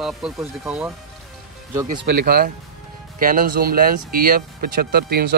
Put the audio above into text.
आपको कुछ दिखाऊंगा जो कि इस पर लिखा है Canon zoom lens EF 75-300।